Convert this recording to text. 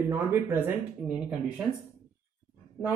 Will not be present in any conditions. Now